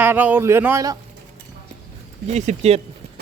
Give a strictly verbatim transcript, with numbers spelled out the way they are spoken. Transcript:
เราเหลือน้อยแล้ว ยี่สิบเจ็ด